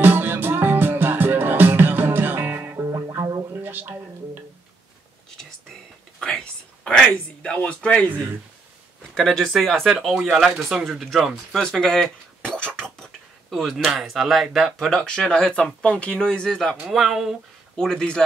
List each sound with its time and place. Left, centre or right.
0.0 s music: right
3.6 s a sound: right
6.1 s a sound: centre
9.1 s speech: centre
11.6 s speech: centre
14.9 s speech: centre
16.9 s speech: centre
17.7 s speech: centre